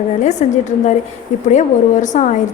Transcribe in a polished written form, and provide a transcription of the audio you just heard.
வேலையை செஞ்சிட்டு இருந்தார். இப்படியே ஒரு வருஷம் ஆயிடுச்சு.